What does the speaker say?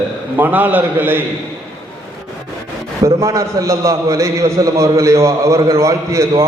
மணாளர்களை பெருமானார் ஸல்லல்லாஹு அலைஹி வஸல்லம் அவர்கள் வாழ்த்திய துஆ.